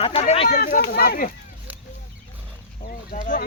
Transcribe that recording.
आता सेल्फी काढतो, बापरे.